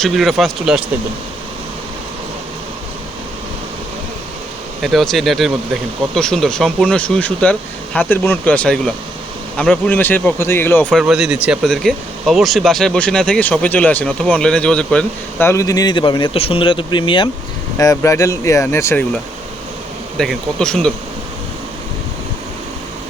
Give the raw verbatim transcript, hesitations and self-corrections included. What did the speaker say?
ভিডিওটা first to last দেখবেন। এটা হচ্ছে নেটের মধ্যে দেখেন কত সুন্দর, সম্পূর্ণ সুই সুতার হাতের বুনট করা শাড়িগুলো। আমরা পূর্ণিমা শাড়ির পক্ষ থেকে এগুলো অফার প্রাইসে দিচ্ছি আপনাদেরকে। অবশ্যই বাসায় বসে না থেকে শপে চলে আসেন অথবা অনলাইনে যোগাযোগ করেন, তাহলে কিন্তু নিয়ে নিতে পারবেন এত সুন্দর এত premium bridal net শাড়িগুলো। দেখেন কত সুন্দর।